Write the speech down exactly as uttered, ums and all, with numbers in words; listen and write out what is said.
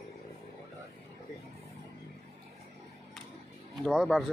दोबारा बैठ।